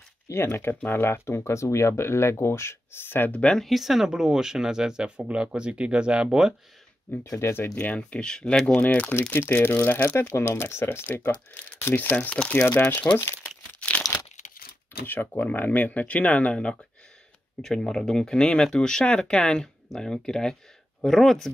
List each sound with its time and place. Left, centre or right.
0.3 s speech: left
3.3 s speech: left
3.5 s speech: centre
7.2 s speech: left
7.7 s speech: left
8.1 s speech: centre
8.7 s speech: left
9.5 s speech: left
9.8 s speech: left
10.1 s speech: left
10.6 s speech: left
13.7 s crumpling: left
15.0 s speech: left
17.6 s speech: centre